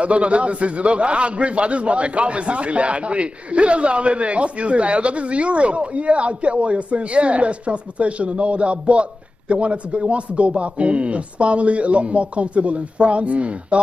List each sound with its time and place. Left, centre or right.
0.0 s a man's voice: right